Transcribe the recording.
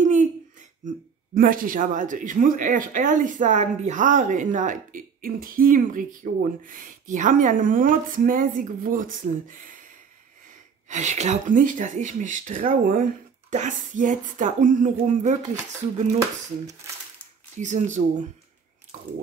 Möchte ich aber, also ich muss ehrlich sagen, die Haare in der Intimregion, die haben ja eine mordsmäßige Wurzel. Ich glaube nicht, dass ich mich traue, das jetzt da unten rum wirklich zu benutzen. Die sind so groß.